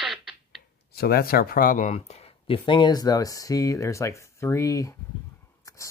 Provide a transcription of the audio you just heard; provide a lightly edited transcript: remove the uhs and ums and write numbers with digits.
So that's our problem. The thing is, though, see, there's like three